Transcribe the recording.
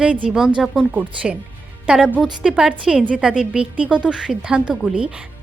জীবনযাপন করছেন। তারা বুঝতে পারছেন যে তাদের ব্যক্তিগত সিদ্ধান্তগুলি।